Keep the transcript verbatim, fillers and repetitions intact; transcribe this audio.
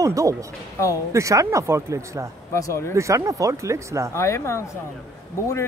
Ändå. Ja. Du känner folk i Lycksele? Vad sa du? Du känner folk i Lycksele? Jajamensan. Bor i